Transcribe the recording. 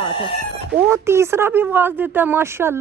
वो तीसरा भी आवाज देता है, माशाल्लाह।